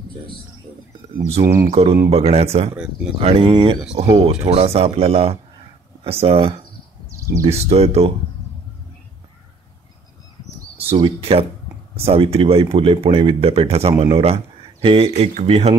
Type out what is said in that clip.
Zoom करून बघण्याचा. आणि हो, थोडासा आपल्याला असा दिसतोय तो सुविख्यात सावित्रीबाई फुले पुणे विद्यापीठाचा मनोरा. हे एक विहंग.